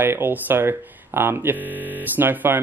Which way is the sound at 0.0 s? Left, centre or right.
Right.